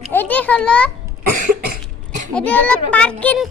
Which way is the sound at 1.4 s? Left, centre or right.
Right.